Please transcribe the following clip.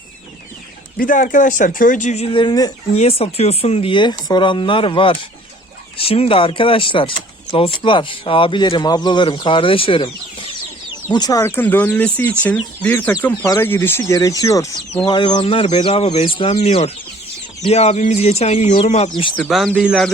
Bir de arkadaşlar, köy civcivlerini niye satıyorsun diye soranlar var. Şimdi arkadaşlar, dostlar, abilerim, ablalarım, kardeşlerim, bu çarkın dönmesi için bir takım para girişi gerekiyor. Bu hayvanlar bedava beslenmiyor. Bir abimiz geçen gün yorum atmıştı. Ben de ileride